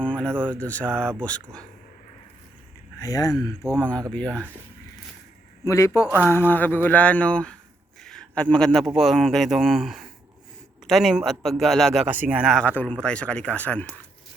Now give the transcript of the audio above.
Ano to dun sa boss ko. Ayan po mga kabikulano. Muli po mga kabikulano, at maganda po ang ganitong tanim at pag-aalaga kasi nga nakakatulong po tayo sa kalikasan.